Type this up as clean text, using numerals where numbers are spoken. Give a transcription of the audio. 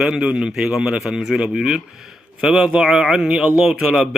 Ben döndüm. Peygamber Efendimiz öyle buyuruyor. Feveda'a anni, Allahu Teala.